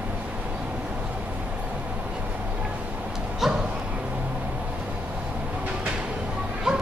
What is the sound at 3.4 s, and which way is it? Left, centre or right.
Bow-wow, centre.